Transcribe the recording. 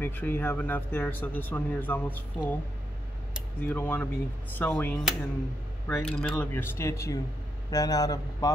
Make sure you have enough there. So this one here is almost full. You don't want to be sewing and right in the middle of your stitch you ran out of